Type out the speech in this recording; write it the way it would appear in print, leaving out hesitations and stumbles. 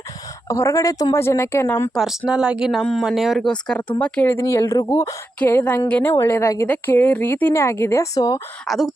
ಹೊರಗಡೆ ತುಂಬ ಜನಕ್ಕೆ ನಮ್ಮ ಪರ್ಸ್ನಲಾಗಿ ನಮ್ಮ ಮನೆಯವ್ರಿಗೋಸ್ಕರ ತುಂಬ ಕೇಳಿದ್ದೀನಿ. ಎಲ್ರಿಗೂ ಕೇಳಿದಂಗೆನೇ ಒಳ್ಳೆಯದಾಗಿದೆ, ಕೇಳಿದ ರೀತಿಯೇ ಆಗಿದೆ. ಸೊ ಅದು.